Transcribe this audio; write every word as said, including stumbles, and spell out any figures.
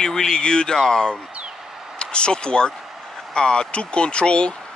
Really good um, software uh, to control.